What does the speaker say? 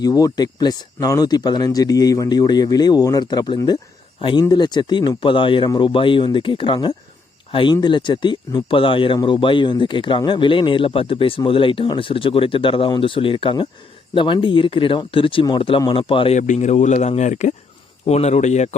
யுவோ tech plus 415 DI வண்டியுடைய விலை owner தரப்புலேருந்து 5,30,000 ரூபாய் வந்து கேட்குறாங்க. 5,30,000 ரூபாய் வந்து கேட்குறாங்க. விலை நேரில் பார்த்து பேசும்போது லைட்டாக அனுசரித்து குறைத்து தரதாக வந்து சொல்லியிருக்காங்க. இந்த வண்டி இருக்கிற இடம் திருச்சி மாவட்டத்தில் மணப்பாறை அப்படிங்கிற ஊரில் தாங்க இருக்குது. ஓனருடைய